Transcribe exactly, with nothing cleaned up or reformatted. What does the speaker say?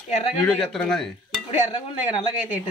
Video చేస్తాం కానీ ఇప్పుడు ఎర్రగా ఉన్నాయి కానీ నల్లగైతే.